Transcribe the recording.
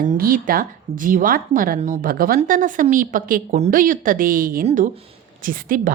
ಸಂಗೀತ ಜೀವಾತ್ಮರನ್ನು ಭಗವಂತನ ಸಮೀಪಕ್ಕೆ ಕೊಂಡೊಯ್ಯುತ್ತದೆ ಎಂದು ಚಿಸ್ತಿ.